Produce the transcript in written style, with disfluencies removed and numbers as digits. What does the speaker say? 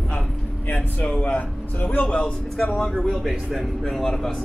And so the wheel wells, it's got a longer wheelbase than a lot of buses.